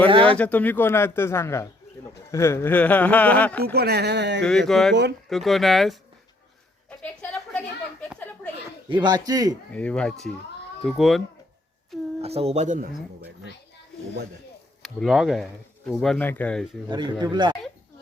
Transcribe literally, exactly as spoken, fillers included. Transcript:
देवाच्या तुम्ही कोण आहात ते सांगा. तू कोण आहे? तू तुम्ही कोण? तू कोण आहेस? पेक्षाला पुढे घे, पण पेक्षाला पुढे घे. ही भाची. हे भाची. तू कोण? असा उभा धर ना मोबाईल, उभा धर. ब्लॉग आहे, उभा नाही करायची. अरे, युट्यूबला.